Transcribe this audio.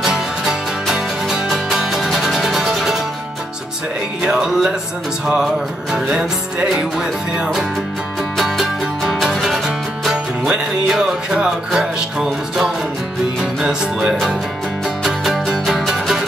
So take your lessons hard and stay with him. And when your car crash comes, don't be misled.